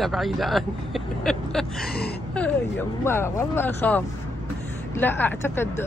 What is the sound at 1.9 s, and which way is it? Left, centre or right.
Gasp, left.